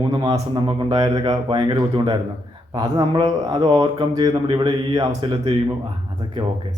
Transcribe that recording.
3 മാസം നമുക്കുണ്ടായിരുന്ന ഭയങ്കര ബുദ്ധിമുട്ടായിരുന്നു. അപ്പോൾ അത് നമ്മൾ അത് ഓവർകം ചെയ്ത് നമ്മളിവിടെ ഈ അവസ്ഥയിലെത്തി കഴിയുമ്പോൾ അതൊക്കെ ഓക്കെ.